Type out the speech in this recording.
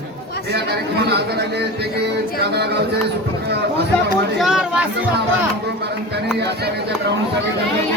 ते या कार्यक्रमाला हजर राहिले. ते की दादा गावचे सुपुत्र तुळजापूर 4, वाशी 11. कारण त्यांनी या शाळेच्या ग्राउंडसाठी.